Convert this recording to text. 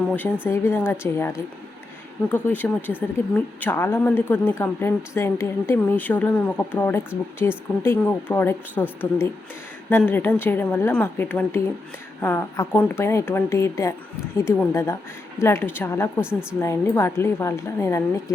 Motions ఏ విధంగా చేయాలి? ఇంకొక విషయం వచ్చేసరికి చాలామంది కొన్ని కంప్లైంట్స్ ఏంటి అంటే, మీషోలో మేము ఒక ప్రోడక్ట్స్ బుక్ చేసుకుంటే ఇంకొక ప్రోడక్ట్స్ వస్తుంది, దాన్ని రిటర్న్ చేయడం వల్ల మాకు ఎటువంటి అకౌంట్ పైన ఎటువంటి ఇది ఉండదా? ఇలాంటివి చాలా క్వశ్చన్స్ ఉన్నాయండి. వాటిలో ఇవాళ నేను అన్ని.